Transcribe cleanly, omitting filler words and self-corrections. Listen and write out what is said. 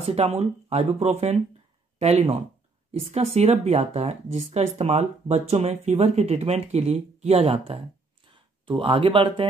Paracetamol, ibuprofen, Tylenol. इसका syrup भी आता है जिसका इस्तेमाल बच्चों में फीवर के ट्रीटमेंट के लिए किया जाता है। तो आगे बढ़ते हैं।